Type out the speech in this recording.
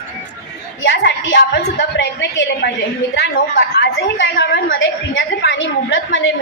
यासाठी आपण सुद्धा प्रयत्न केले पाहिजे. मित्रांनो, आजही काही गावांमध्ये पिण्याचे पाणी मुबलकपणे.